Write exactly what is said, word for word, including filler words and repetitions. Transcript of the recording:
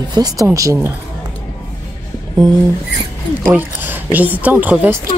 Veste en jean. Hmm. Oui, j'hésitais entre veste.